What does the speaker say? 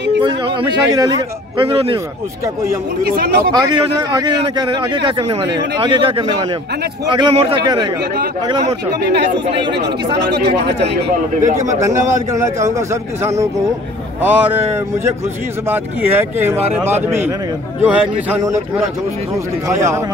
कोई अमित शाह की रैली का कोई विरोध नहीं होगा? उसका कोई हम विरोध। आगे योजना क्या रहेगा? आगे क्या करने वाले हैं? आगे क्या करने वाले हैं? अगला मोर्चा क्या रहेगा? अगला मोर्चा। देखिए, मैं धन्यवाद करना चाहूँगा सब किसानों को और मुझे खुशी इस बात की है कि हमारे बाद भी जो है किसानों ने पूरा जोश खरोश दिखाया।